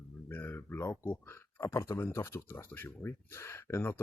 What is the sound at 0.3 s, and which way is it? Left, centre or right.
Speech, left.